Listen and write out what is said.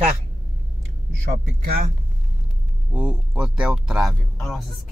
K. Shopping K, o Hotel Trave. À nossa esquerda.